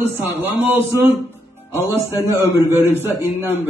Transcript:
Sağlam olsun. Allah sizə nə ömür veribsə, indən.